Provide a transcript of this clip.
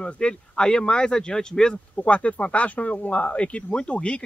Dele, aí é mais adiante mesmo. O Quarteto Fantástico é uma equipe muito rica.